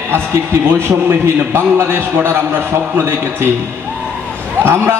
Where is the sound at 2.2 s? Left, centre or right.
Right.